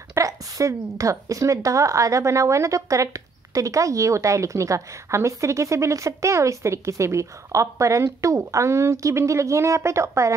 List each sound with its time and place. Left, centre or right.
0.1 s a woman's voice: right